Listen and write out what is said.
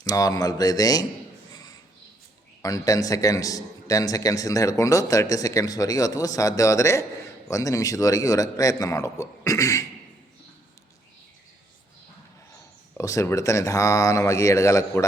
Normal breathing ಒಂದು 10 seconds, 10 ಸೆಕೆಂಡ್ಸಿಂದ ಹಿಡ್ಕೊಂಡು 30 ಸೆಕೆಂಡ್ಸ್ವರೆಗೆ ಅಥವಾ ಸಾಧ್ಯವಾದರೆ ಒಂದು ನಿಮಿಷದವರೆಗೆ ಇರೋಕ್ಕೆ ಪ್ರಯತ್ನ ಮಾಡಬೇಕು. ಉಸಿರು ಬಿಡ್ತಾ ನಿಧಾನವಾಗಿ ಎಡಗಾಲ ಕೂಡ.